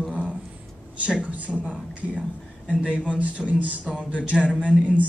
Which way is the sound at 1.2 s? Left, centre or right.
Right.